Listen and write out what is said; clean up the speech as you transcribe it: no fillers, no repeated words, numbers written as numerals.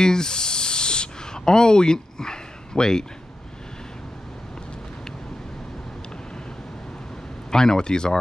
Oh, you, wait. I know what these are.